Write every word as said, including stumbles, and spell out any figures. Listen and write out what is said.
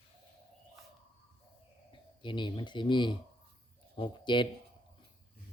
ทีนี้มันสิมี หกเจ็ด